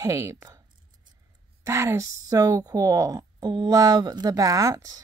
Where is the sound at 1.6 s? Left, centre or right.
Right.